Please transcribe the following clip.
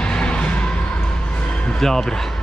Dobra.